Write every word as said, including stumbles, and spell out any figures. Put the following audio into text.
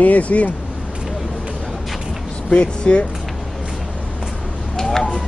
Cinesi, spezie.